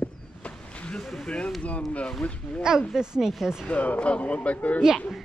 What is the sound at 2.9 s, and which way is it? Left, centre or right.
Speech, centre.